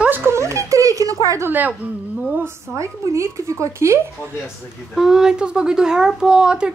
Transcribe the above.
Eu acho que eu nunca entrei aqui no quarto do Léo. Nossa, olha que bonito que ficou aqui. Qual dessas aqui, Ai, tem os bagulho do Harry Potter.